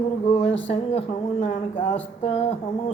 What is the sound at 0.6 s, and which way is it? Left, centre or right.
Music, left.